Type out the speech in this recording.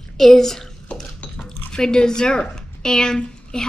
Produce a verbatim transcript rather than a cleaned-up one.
Is for dessert, and it